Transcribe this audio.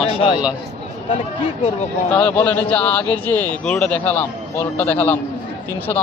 মাশাআল্লাহ। তাহলে কি করবো? তাহলে বলেন, এই যে আগের যে গরুটা দেখালাম, বলদটা দেখালাম, 300।